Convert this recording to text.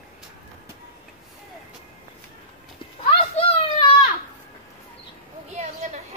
Asura! Oh yeah, I'm gonna.